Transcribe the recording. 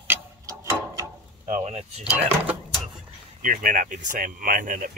Oh, and it's just that. Yours may not be the same. Mine ended up